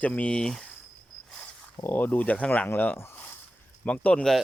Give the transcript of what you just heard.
จะมี โอ้ดูจากข้างหลังแล้ว บางต้นก็